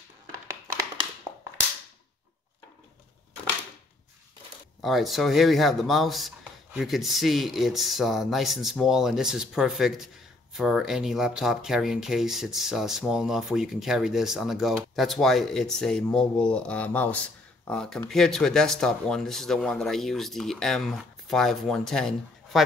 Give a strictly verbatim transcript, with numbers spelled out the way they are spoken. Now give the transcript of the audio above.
All right, so here we have the mouse. You can see it's uh, nice and small, and this is perfect for any laptop carrying case. It's uh, small enough where you can carry this on the go. That's why it's a mobile uh, mouse. Uh, compared to a desktop one, this is the one that I use, the M five one ten.